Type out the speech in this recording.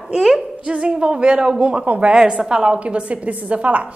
E desenvolver alguma conversa, falar o que você precisa falar.